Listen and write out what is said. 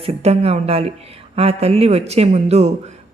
సిద్ధంగా ఉండాలి. ఆ తల్లి వచ్చే ముందు.